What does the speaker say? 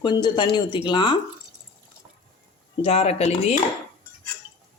கொஞ்சம் தண்ணி ஊற்றிக்கலாம். ஜாரை கழுவி.